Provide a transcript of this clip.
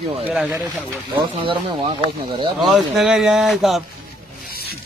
मेरा घर है साहब। गौस नगर में, वहाँ गौस नगर है। गौस नगर यहाँ है साहब।